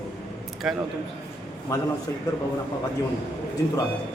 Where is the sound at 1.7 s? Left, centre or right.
Centre.